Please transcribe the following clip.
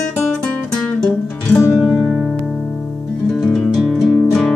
(no speech)